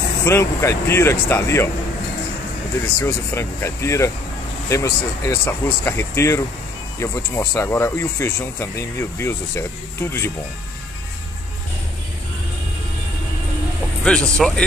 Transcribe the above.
Frango caipira que está ali, ó. O delicioso frango caipira. Temos esse arroz carreteiro. E eu vou te mostrar agora. E o feijão também, meu Deus do céu, é tudo de bom. Veja só,